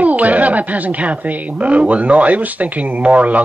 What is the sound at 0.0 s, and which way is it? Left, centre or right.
Speech, right.